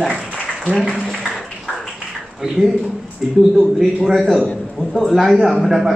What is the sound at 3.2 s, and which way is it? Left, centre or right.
A man's voice, centre.